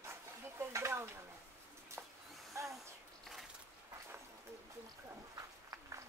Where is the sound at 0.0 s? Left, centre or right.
Right.